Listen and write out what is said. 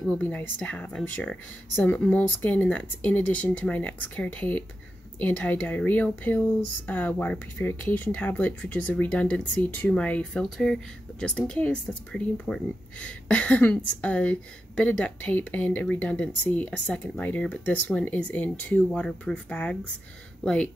Will be nice to have, I'm sure. Some moleskin, and that's in addition to my Nexcare tape, anti-diarrheal pills, water purification tablets, which is a redundancy to my filter, but just in case, that's pretty important. A bit of duct tape and a redundancy, a second lighter, but this one is in two waterproof bags, like.